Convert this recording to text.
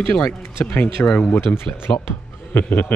Would you like to paint your own wooden flip-flop?